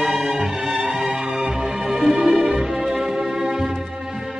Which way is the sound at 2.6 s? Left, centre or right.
Centre.